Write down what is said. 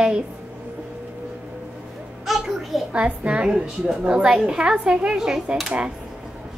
Days. Last night. I was like, how's her hair grow so fast?